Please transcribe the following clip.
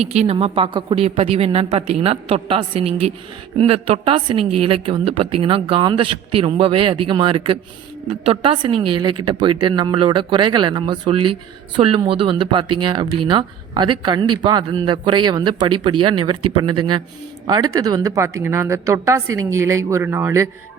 இன்றைக்கி நம்ம பார்க்கக்கூடிய பதிவு என்னன்னு பார்த்தீங்கன்னா தொட்டாசினிங்கி. இந்த தொட்டாசினிங்கி இலைக்கு வந்து பார்த்திங்கன்னா காந்த சக்தி ரொம்பவே அதிகமாக இருக்குது. இந்த தொட்டாசினிங்கி இலைக்கிட்ட போயிட்டு நம்மளோட குறைகளை நம்ம சொல்லும் போது வந்து பார்த்திங்க அப்படின்னா அது கண்டிப்பாக அந்த குறையை வந்து படிப்படியாக நிவர்த்தி பண்ணுதுங்க. அடுத்தது வந்து பார்த்திங்கன்னா அந்த தொட்டாசினிங்கி இலை ஒரு 4,